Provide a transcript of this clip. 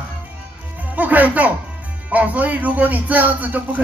不可以动哦，所以如果你这样子就不可。